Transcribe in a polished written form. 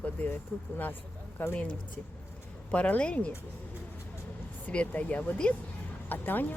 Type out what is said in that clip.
Ходили тут у нас в Калинівці. Паралельні Свята я в один, а Таня.